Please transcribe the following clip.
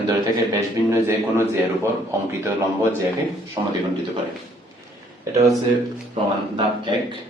কেন্দ্র থেকে বেশ ভিন্ন যে কোনো জ্যার উপর অঙ্কিত লম্ব জ্যাকে সমদ্বিখণ্ডিত করে। এটা হচ্ছে প্রমাণ ধাপ 1।